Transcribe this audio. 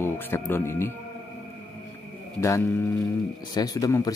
Step down ini. Dan saya sudah